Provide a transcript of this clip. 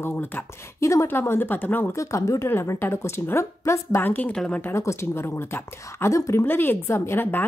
உங்களுக்கு. இது மட்டும் இல்லாமல் வந்து பார்த்தோம்னா உங்களுக்கு கம்ப்யூட்டர் ரெலவெண்ட்டான கொஸ்டின் வரும், ப்ளஸ் பேங்கிங் ரெலவெண்ட்டான கொஸ்டின் வரும் உங்களுக்கு. அதுவும் ப்ரிலிமினரி எக்ஸாம், ஏன்னா பேங்க்.